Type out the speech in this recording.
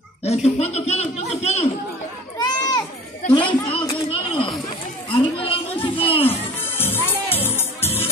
Eso, ¿cuántos quedan? ¿Cuántos quedan? Tres. Tres, ah, ok, vámonos. Arriba la música.